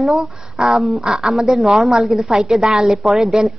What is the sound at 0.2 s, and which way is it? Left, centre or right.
A woman's voice, centre.